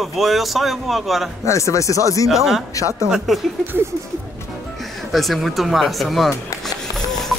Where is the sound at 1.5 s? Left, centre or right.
Left.